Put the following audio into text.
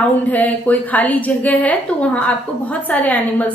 Ground है, कोई खाली जगह है, तो वहां आपको बहुत सारे एनिमल्स।